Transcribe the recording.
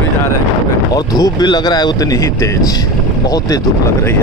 जा रहे हैं और धूप भी लग रहा है उतनी ही तेज, बहुत तेज धूप लग रही है।